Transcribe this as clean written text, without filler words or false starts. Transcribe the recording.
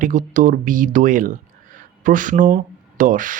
সঠিক উত্তর বি দোয়েল। প্রশ্ন 10।